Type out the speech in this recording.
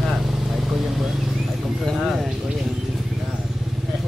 Phải cô yên bữa, phải công thương. Cô yên.